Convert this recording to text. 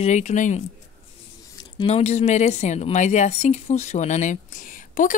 Jeito nenhum. Não desmerecendo, mas é assim que funciona, né? Porque